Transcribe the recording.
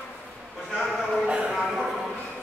Wasahn kaweid rahnwet.